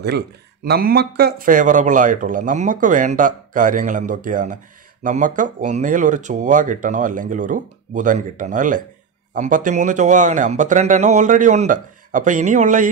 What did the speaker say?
അതിൽ നമുക്ക് ഫേവറബിൾ ആയിട്ടുള്ള നമുക്ക് വേണ്ട കാര്യങ്ങൾ എന്തൊക്കെയാണ്? നമുക്ക് ഒന്നുകിൽ ഒരു ചൊവ്വ കിട്ടണോ അല്ലെങ്കിൽ ഒരു ബുധൻ കിട്ടണോ അല്ലേ? 53 ചൊവ്വ ആകണേ, 52 എണ്ണം ഓൾറെഡി ഉണ്ട്. അപ്പോൾ ഇനിയുള്ള ഈ